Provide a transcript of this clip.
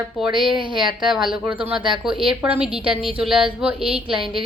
পরে হেয়ারটা ভালো করে তোমরা দেখো। এরপর আমি ডিটার নিয়ে চলে আসবো এই ক্লায়েন্টের।